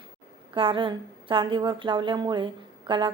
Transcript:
कारण चांदी वर्क लावल्यामुळे कला.